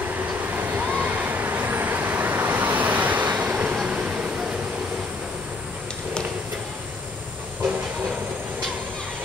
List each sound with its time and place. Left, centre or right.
0.0 s vehicle: right
3.8 s vehicle: right